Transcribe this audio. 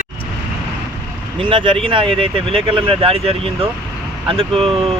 నిన్న జరిగిన ఏదైతే విలేకరుల మీద దాడి జరిగిందో అందుకు